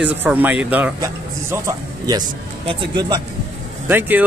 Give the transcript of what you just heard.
Is for my daughter. Yeah, this is Zoltar. Yes. That's a good luck. Thank you.